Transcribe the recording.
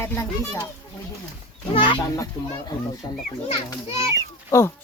Kahit lang isa, pwede na. Oh.